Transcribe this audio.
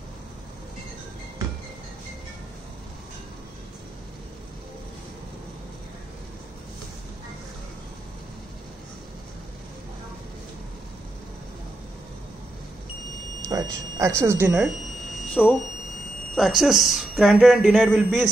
Right, access denied. So access granted and denied will be